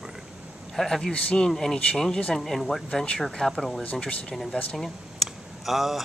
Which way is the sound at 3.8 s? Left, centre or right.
Left.